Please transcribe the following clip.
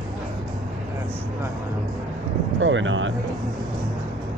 That's not gonna happen. Probably not.